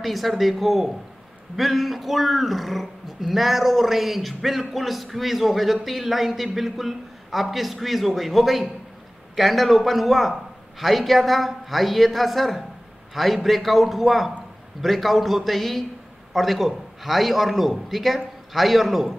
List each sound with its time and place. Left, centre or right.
0.0 s speech: centre